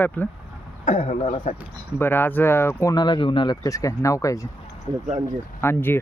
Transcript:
आपलं? नानासाठी. बरं, आज कोणाला घेऊन आलात, कसं काय, नाव काय? याचं अंजीर. अंजीर.